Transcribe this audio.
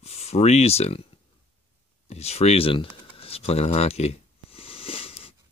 Freezing. He's freezing. He's playing hockey.